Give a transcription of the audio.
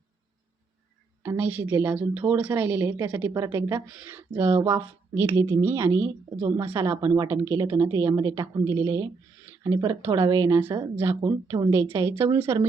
नाही शिजलेलं, अजून थोडंसं राहिलेलं आहे. त्यासाठी परत एकदा वाफ घेतली ती मी आणि जो मसाला आपण वाटण केलं होतं ना ते यामध्ये टाकून दिलेलं आहे. आणि परत थोडा वेळ ना असं झाकून ठेवून द्यायचं आहे. चवीनुसार मीठ.